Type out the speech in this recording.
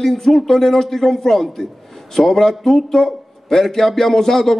L'insulto nei nostri confronti, soprattutto perché abbiamo osato.